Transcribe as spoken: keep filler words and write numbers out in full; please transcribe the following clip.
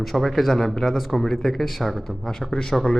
সবাইকে জানাই brothers comedy থেকে স্বাগতম। আশা করি সকলে।